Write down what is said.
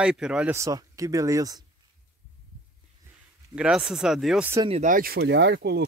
Viper, olha só, que beleza. Graças a Deus, sanidade foliar colocou.